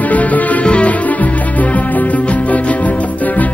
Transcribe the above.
(no speech)